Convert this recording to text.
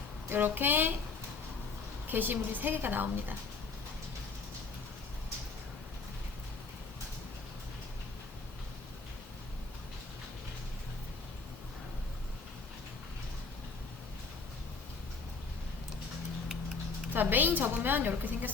이렇게 게시물이 3개가 나옵니다. 자, 메인 접으면 이렇게 생겼습니다.